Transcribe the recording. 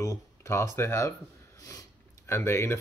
Task they have, and they're